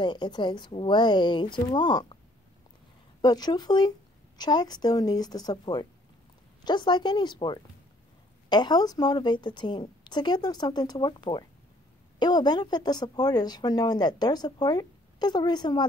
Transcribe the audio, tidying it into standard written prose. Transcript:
It takes way too long. But truthfully, track still needs the support, just like any sport. It helps motivate the team to give them something to work for. It will benefit the supporters for knowing that their support is the reason why.